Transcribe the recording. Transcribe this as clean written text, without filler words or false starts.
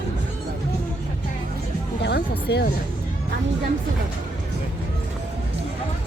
That one for sale or not? Army jumpsuit.